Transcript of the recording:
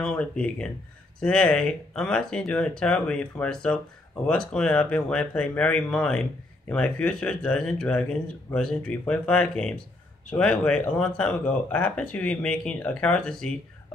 Home with Beacon. Today, I'm actually doing a tarot reading for myself of what's going to happen when I play Merry Mime in my future Dungeons & Dragons version 3.5 games. So anyway, a long time ago, I happened to be making a character sheet.